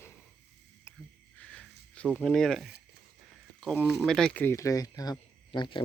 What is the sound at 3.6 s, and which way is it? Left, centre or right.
Speech, centre.